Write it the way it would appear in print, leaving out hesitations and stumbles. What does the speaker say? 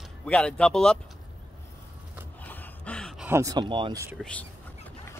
We got to double up on some monsters.